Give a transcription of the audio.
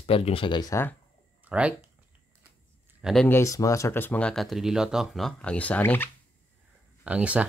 Pair jud siya guys ha. Alright. And then guys, mga sorters, mga ka 3D Lotto, no? Ang isa ani. Ang isa.